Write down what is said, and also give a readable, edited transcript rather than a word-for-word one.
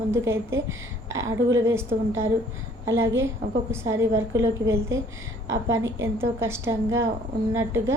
ముందుకైతే అడుగులు వేస్తూ ఉంటారు. అలాగే ఒక్కొక్కసారి వర్క్లోకి వెళ్తే ఆ పని ఎంతో కష్టంగా ఉన్నట్టుగా.